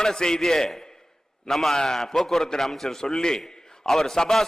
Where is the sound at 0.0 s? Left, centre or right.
Centre.